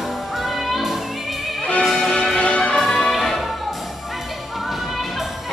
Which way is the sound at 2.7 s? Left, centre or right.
Centre.